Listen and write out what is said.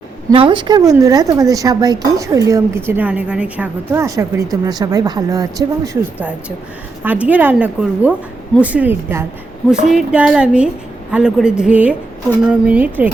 নমস্কার বন্ধুরা, তোমাদের সবাইকে শৈলী হোম কিচেনে অনেক অনেক স্বাগত। আশা করি তোমরা সবাই ভালো আছো এবং সুস্থ আছো। আজকে রান্না করব মুসুরির ডাল। মুসুরির ডাল আমি ভালো করে ধুয়ে 15 মিনিট রেখে